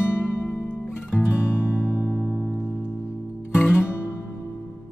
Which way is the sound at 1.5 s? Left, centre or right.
Left.